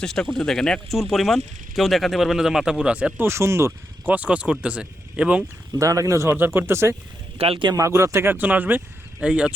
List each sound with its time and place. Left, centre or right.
0.0 s speech: centre
3.2 s speech: right
4.0 s speech: right
5.7 s speech: right
6.2 s speech: right; by 9.5 s centre